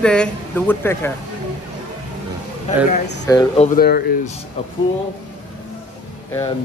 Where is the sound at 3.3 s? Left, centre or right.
Centre.